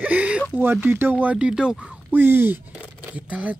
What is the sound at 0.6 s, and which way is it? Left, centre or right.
Speech, right.